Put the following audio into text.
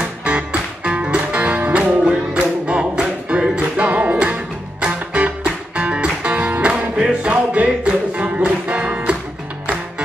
Gonna wake up along at the break of dawn. Gonna fish all day till the sun goes down.